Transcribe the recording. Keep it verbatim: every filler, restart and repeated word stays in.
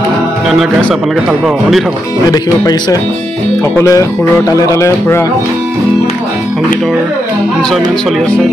গান গাইছে, আপোনালোকে ভাল পাব, শুনি থাকক। এই দেখিব পাৰিছে, সকলোৱে সুৰৰ তালে তালে পূৰা সংগীতৰ এনজয়মেণ্ট চলি আছে।